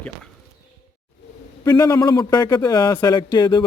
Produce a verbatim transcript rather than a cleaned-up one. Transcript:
പിന്നെ നമ്മൾ മുട്ടയൊക്കെ സെലക്ട് ചെയ്ത്.